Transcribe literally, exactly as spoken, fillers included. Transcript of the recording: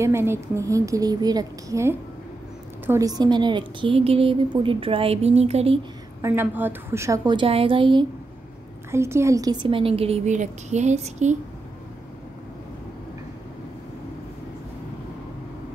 मैंने इतनी ही ग्रेवी रखी है, थोड़ी सी मैंने रखी है ग्रेवी, पूरी ड्राई भी नहीं करी वरना बहुत खुश्क हो जाएगा ये। हल्की हल्की सी मैंने ग्रेवी रखी है इसकी।